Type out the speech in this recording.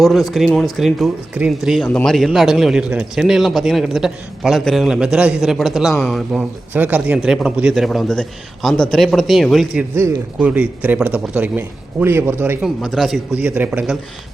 ஒரு screen 1, screen 2, screen 3 அந்த மாதிரி எல்லா இடங்களையும் வெளியிட்டிருக்காங்க. சென்னையெல்லாம் பார்த்தீங்கன்னா கிட்டத்தட்ட பல திரையரங்குகள், மெதராசி திரைப்படத்தெல்லாம் இப்போ சிவகார்த்திகேயன் திரைப்படம் புதிய திரைப்படம் வந்தது. அந்த திரைப்படத்தையும் வீழ்த்திடுது கூலி திரைப்படத்தை பொறுத்த வரைக்குமே. கூலியை பொறுத்த வரைக்கும் மதராசி புதிய திரைப்படங்கள்.